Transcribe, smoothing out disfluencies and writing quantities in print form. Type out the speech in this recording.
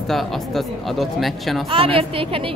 Azt az adott meccsen azt a mezt? Árértéken.